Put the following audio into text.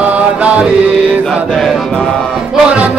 La risatella. Buon anno.